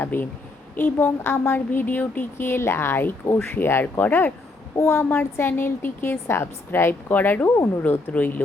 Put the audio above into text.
এবং আমার ভিডিওটিকে লাইক ও শেয়ার করার ও আমার চ্যানেলটিকে সাবস্ক্রাইব করারও অনুরোধ রইল।